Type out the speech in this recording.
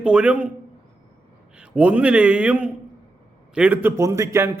പോലും ഒന്നിനെയും എടുത്ത് പൊന്തിക്കാൻ.